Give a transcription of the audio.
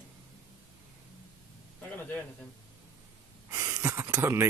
Not gonna do anything. I don't need.